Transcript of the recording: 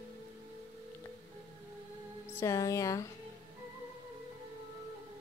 So yeah.